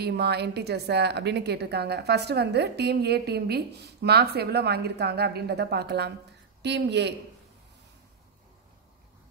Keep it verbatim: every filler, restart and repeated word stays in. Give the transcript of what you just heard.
முடியுமா இன்டீஜர்ஸை அப்படின்னு கேட்டிருக்காங்க. ஃபர்ஸ்ட் வந்து team A, team B marks எவ்வளோ வாங்கியிருக்காங்க அப்படின்றத பார்க்கலாம். Team A.